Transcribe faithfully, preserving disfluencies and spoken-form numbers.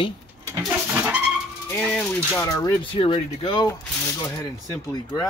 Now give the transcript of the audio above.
And we've got our ribs here ready to go. I'm gonna go ahead and simply grab.